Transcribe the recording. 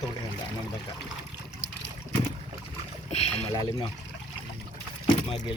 Ito yung daanan bangka. Ang malalim, no. Magil.